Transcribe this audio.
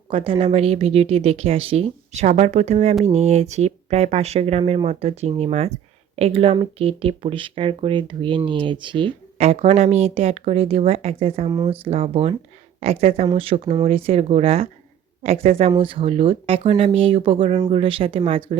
কথা না বাড়িয়ে ভিডিওটি দেখে আসি। সবার প্রথমে আমি নিয়েছি প্রায় 500 গ্রামের মতো চিংড়ি মাছ। এগুলো আমি কেটে পরিষ্কার করে ধুয়ে নিয়েছি। এখন আমি এতে অ্যাড করে দেব 1 চা চামচ লবণ, 1 চা চামচ শুকনো মরিচের গুঁড়া, 1 চা চামচ হলুদ। এখন আমি এই উপকরণগুলোর সাথে মাছগুলো